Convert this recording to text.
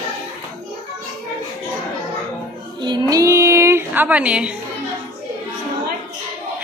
Ini apa nih?